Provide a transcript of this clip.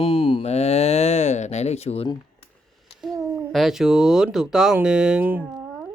ม เออ ไหนเลขศูนย์ หนึ่ง เออศูนย์ถูกต้องหนึ่ง สอง